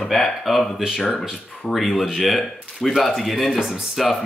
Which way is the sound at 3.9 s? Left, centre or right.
Centre.